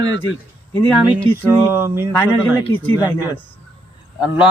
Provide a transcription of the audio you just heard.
খেলেছি, কিন্তু আমি কিছুই ফাইনাল খেলে কিছুই পাই না।